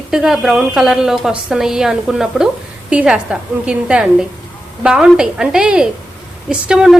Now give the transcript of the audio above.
లైట్గా బ్రౌన్ కలర్లోకి వస్తున్నాయి అనుకున్నప్పుడు తీసేస్తా. ఇంక ఇంతే అండి. బాగుంటాయి. అంటే ఇష్టం ఉన్న.